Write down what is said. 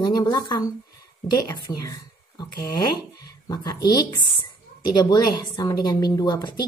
Yang belakang, DF-nya. Oke, maka X tidak boleh sama dengan min 2 per 3.